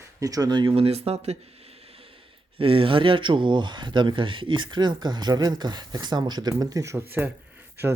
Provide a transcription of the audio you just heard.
Нічого на ньому не знати. Гарячого, там якась іскринка, жаринка, так само, що дермантин, що це. Ще.